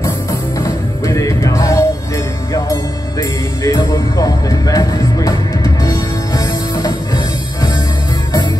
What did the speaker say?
Well, they gone, dead and gone, they ain't never coming back this way.